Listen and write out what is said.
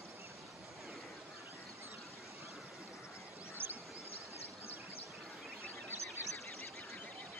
(no speech)